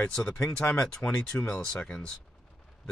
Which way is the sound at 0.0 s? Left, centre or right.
Centre.